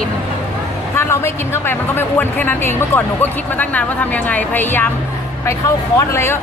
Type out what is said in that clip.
ถ้าเราไม่กินเข้าไปมันก็ไม่อ้วนแค่นั้นเองเมื่อก่อนหนูก็คิดมาตั้งนานว่าทำยังไงพยายามไปเข้าคอร์สอะไรก็